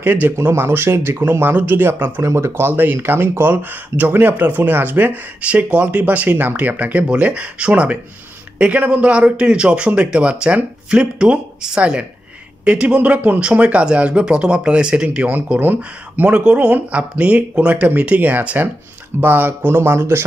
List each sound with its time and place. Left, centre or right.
0.0 s speech: right
2.2 s speech: right